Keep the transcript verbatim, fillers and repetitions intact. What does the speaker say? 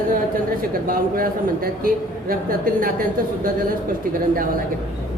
चंद्रशेखर बावनकुळे असं म्हणतात की रक्तातील नात्यांचं सुद्धा त्याला स्पष्टीकरण द्यावं लागेल.